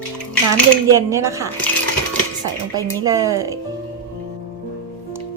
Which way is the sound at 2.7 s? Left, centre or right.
Centre.